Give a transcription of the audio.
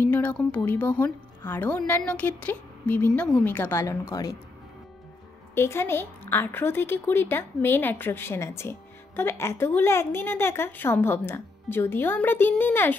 বিভিন্ন রকম পরিবহন, আরও অন্যান্য ক্ষেত্রে বিভিন্ন ভূমিকা পালন করে। এখানে 18 থেকে 20টা মেন অ্যাট্রাকশন আছে, তবে এতগুলো একদিনে দেখা সম্ভব না। যদিও আমরা 3 দিন।